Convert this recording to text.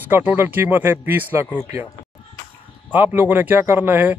इसका टोटल कीमत है 20 लाख रुपया। आप लोगों ने क्या करना है?